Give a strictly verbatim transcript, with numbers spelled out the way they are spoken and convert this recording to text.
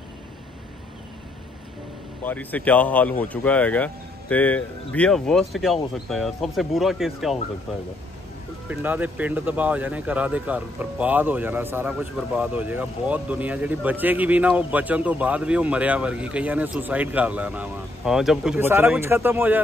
बारिश से क्या हाल हो चुका है। ते भैया, वर्स्ट क्या हो सकता है यार, सबसे बुरा केस क्या हो सकता है? ਪਿੰਡਾਂ ਦੇ ਪਿੰਡ ਤਬਾਹ ਹੋ ਜਾਣੇ, ਘਰਾਂ ਦੇ ਘਰ ਬਰਬਾਦ ਹੋ ਜਾਣਾ, ਸਾਰਾ ਕੁਝ ਬਰਬਾਦ ਹੋ ਜਾਏਗਾ। ਬਹੁਤ ਦੁਨੀਆ ਜਿਹੜੀ ਬਚੇਗੀ ਵੀ ਨਾ, ਉਹ ਬਚਣ ਤੋਂ ਬਾਅਦ ਵੀ ਉਹ ਮਰਿਆ ਵਰਗੀ, ਕਈਆਂ ਨੇ ਸੁਸਾਈਡ ਕਰ ਲੈਣਾ ਵਾ। हाँ, जब कुछ बचना ही ਸਾਰਾ ਕੁਝ ਖਤਮ ਹੋ।